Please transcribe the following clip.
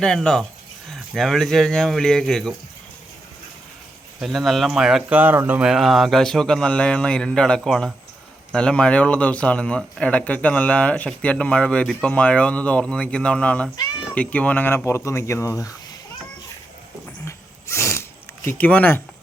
ഉണ്ടോ? ഞാൻ വിളിച്ചു കഴിഞ്ഞാൽ വിളിയെ കേൾക്കും. പിന്നെ നല്ല മഴക്കാറുണ്ട്. ആകാശമൊക്കെ നല്ല എണ്ണം ഇരുണ്ട് കിടക്കുവാണ്. നല്ല മഴയുള്ള ദിവസമാണിന്ന്. ഇടയ്ക്കൊക്കെ നല്ല ശക്തിയായിട്ട് മഴ പെയ്തു. ഇപ്പം മഴ ഒന്ന് തോർന്ന് നിൽക്കുന്നതുകൊണ്ടാണ് കിക്കി മോൻ അങ്ങനെ പുറത്ത് നിൽക്കുന്നത്. കിക്കി മോനെ.